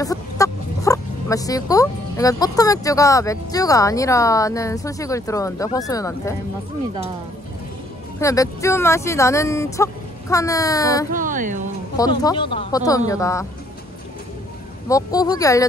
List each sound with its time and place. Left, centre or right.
0.0 s speech: centre
8.2 s speech: centre
11.1 s speech: right
12.0 s speech: centre
14.9 s speech: centre